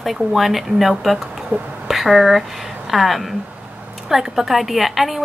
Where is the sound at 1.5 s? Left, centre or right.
Right.